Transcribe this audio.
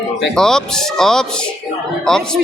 Ops, ops, ops.